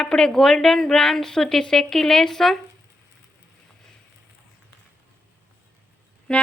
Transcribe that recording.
આપણે golden brown સુધી શેકી લેશું. ને.